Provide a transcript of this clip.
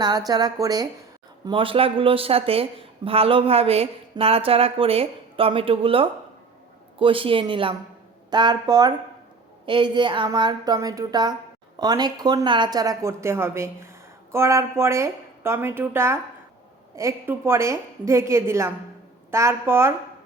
নাড়াচাড়া করে মশলাগুলোর সাথে ভালোভাবে নাড়াচাড়া করে টমেটোগুলো কষিয়ে নিলাম। তারপর এই যে আমার টমেটোটা অনেকক্ষণ নাড়াচাড়া করতে হবে। করার পরে টমেটোটা একটু পরে ঢেকে দিলাম। তারপর।